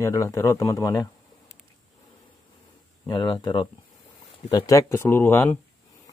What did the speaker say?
Ini adalah terot teman-teman ya. Ini adalah terot. Kita cek keseluruhan.